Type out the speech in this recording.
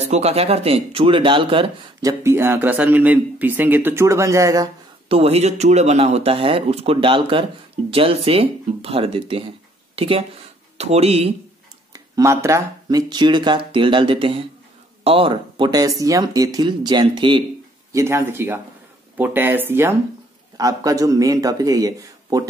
इसको का क्या करते हैं, चूर्ण डालकर जब क्रशर मिल में पीसेंगे तो चूर्ण बन जाएगा। तो वही जो चूर्ण बना होता है उसको डालकर जल से भर देते हैं। ठीक है, थोड़ी मात्रा में चीड़ का तेल डाल देते हैं और पोटेशियम एथिल जैंथेट, ये ध्यान रखिएगा, पोटेशियम आपका जो मेन टॉपिक है ये।